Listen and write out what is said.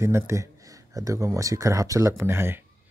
ꯅꯠꯇꯦ꯫ ꯑꯗꯨꯒ ꯑꯃꯨꯛ ꯑꯁꯤ ꯈꯔ ꯍꯥꯞꯆꯤꯜꯂꯛꯄꯅꯦ ꯍꯥꯏ꯫